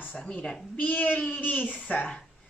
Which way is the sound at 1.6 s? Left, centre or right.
Centre.